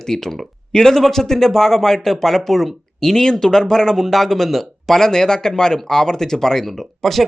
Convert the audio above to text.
എത്തിയിട്ടുണ്ട്. ഇടതുപക്ഷത്തിന്റെ ഭാഗമായിട്ട് പലപ്പോഴും ഇനിയും തുടർഭരണമുണ്ടാകുമെന്ന് പല നേതാക്കന്മാരും ആവർത്തിച്ച് പറയുന്നുണ്ട്. പക്ഷേ